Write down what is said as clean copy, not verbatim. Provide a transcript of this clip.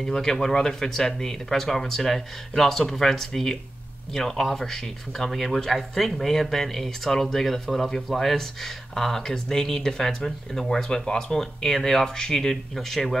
And you look at what Rutherford said in the press conference today, it also prevents the offer sheet from coming in, which I think may have been a subtle dig of the Philadelphia Flyers, because they need defensemen in the worst way possible, and they offer sheeted, Shea Weber.